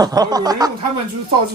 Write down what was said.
有人用他们就是造。